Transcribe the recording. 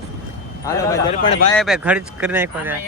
હાલો ભાઈ, દર્પણ ભાઈ, ભાઈ ખર્ચ કરી નાખ્યો છે.